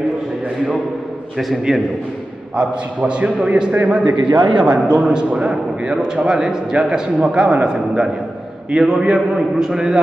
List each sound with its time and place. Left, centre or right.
1.4 s a man's voice: centre
2.5 s a man's voice: right